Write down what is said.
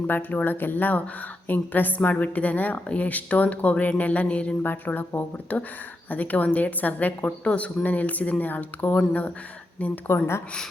Bottle ಒಳಗೆಲ್ಲ ಹಿಂಗೆ press ಮಾಡಿಬಿಟ್ಟಿದ್ದಾನೆ. ಎಷ್ಟೊಂದು ಕೊಬ್ಬರಿ ಎಣ್ಣೆ ಎಲ್ಲ ನೀರಿನ ಬಾಟ್ಲಿ ಒಳಗೆ ಹೋಗ್ಬಿಡ್ತು. ಅದಕ್ಕೆ ಒಂದೇಟು ಸರ್ರೆ ಕೊಟ್ಟು ಸುಮ್ಮನೆ ನಿಲ್ಲಿಸಿದ್ದೀನಿ, ಅಳ್ತ್ಕೊಂಡು ನಿಂತ್ಕೊಂಡ.